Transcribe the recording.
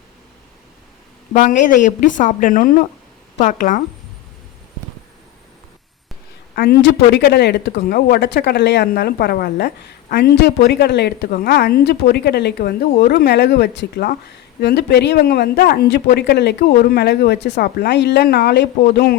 வாங்க இதை எப்படி சாப்பிடணும்னு பார்க்கலாம். 5 பொரிக்கடலை எடுத்துக்கோங்க. உடச்ச கடலையாக இருந்தாலும் பரவாயில்ல. 5 பொரிக்கடலை எடுத்துக்கோங்க. 5 பொரிக்கடலைக்கு வந்து ஒரு மிளகு வச்சுக்கலாம். இது வந்து பெரியவங்க வந்து 5 பொரிக்கடலைக்கு ஒரு மிளகு வச்சு சாப்பிட்லாம். இல்லை நாலே போதும்.